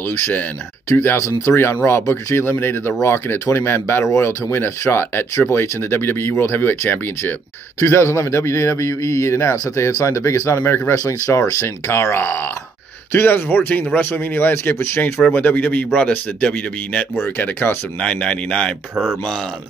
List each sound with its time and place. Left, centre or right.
0.8 s a man's voice: left; by 17.0 s centre
17.2 s a man's voice: left
18.0 s speech: centre